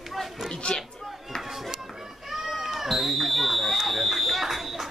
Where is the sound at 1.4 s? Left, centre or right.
Centre.